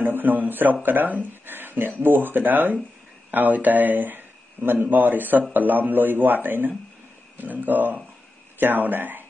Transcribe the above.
នៅក្នុងស្រុកក៏ដោយ អ្នកបួសក៏ដោយ ឲ្យតែមិនបរិសុទ្ធ បន្លំលុយវត្តអីហ្នឹង ហ្នឹងក៏ចោលដែរ។